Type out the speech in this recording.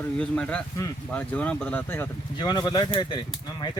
Use ಮಾಡ್ರ ಭಾಳ ಜೀವನ ಬದಲಾತ ಹೇಳ್ತೀನಿ. ಜೀವನ ಬದಲಾಯ್ತು ಹೇಳ್ತೀರಿ. ನಮ್ಮ ಮಾಹಿತಿ.